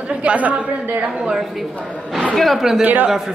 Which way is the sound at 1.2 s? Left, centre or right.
Centre.